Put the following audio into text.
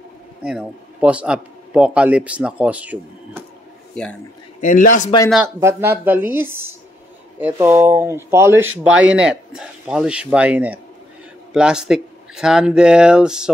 Post-apocalypse na costume. Yan. And last but not the least, itong polished bayonet. Polished bayonet. Plastic handle.